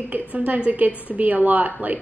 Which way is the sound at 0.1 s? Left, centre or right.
Right.